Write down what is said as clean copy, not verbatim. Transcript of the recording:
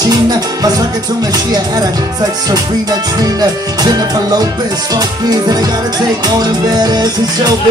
China, my sucker to me, she a addict, like Serena, Trina, Jennifer Lopez, fuck me, that I gotta take on and badass and show.